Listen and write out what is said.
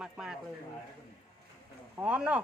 มากๆ เลย หอมเนาะ